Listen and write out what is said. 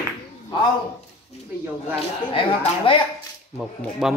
Không. Bây giờ ra nó Em không cần biết. 1 1 3.